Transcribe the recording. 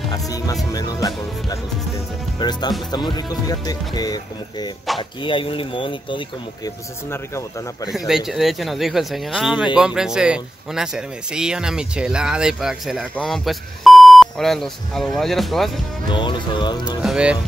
Así más o menos la consistencia. Pero está muy rico, fíjate que como que aquí hay un limón y todo y como que pues es una rica botana para echarle. De hecho nos dijo el señor, no, me cómprense una cervecilla, una michelada y para que se la coman, pues. Ahora los adobados, ¿ya los probaste? No, los adobados no los he probado.